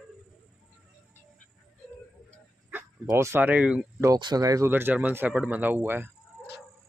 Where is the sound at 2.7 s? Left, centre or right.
Right.